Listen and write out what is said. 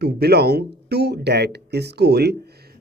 To belong to that school.